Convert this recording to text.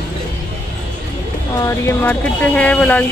और ये मार्केट जो है वो लाल।